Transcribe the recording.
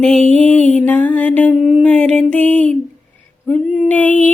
உன்னையே நானும் மறந்தேன், உன்னையே.